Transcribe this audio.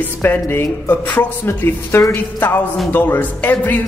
Spending approximately $30,000 every